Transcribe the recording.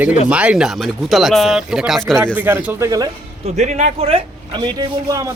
এটা কিন্তু মায়ের না, মানে গুতা লাগছে, এটা কাজ করে লাগবে গাড়ি চলতে গেলে। তো দেরি না করে আমি এটাই বলবো।